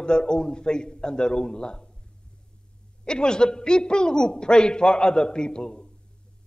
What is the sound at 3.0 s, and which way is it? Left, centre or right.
A man's voice, left.